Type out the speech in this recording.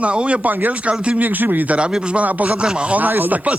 Umie po angielsku, ale tym większymi literami, proszę pana, a poza tym ona jest tak.